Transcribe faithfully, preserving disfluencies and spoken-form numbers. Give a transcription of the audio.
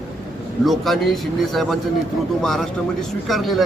लोकांनी शिंदे साहेबांचं नेतृत्व महाराष्ट्रामध्ये स्वीकारलेलं आहे.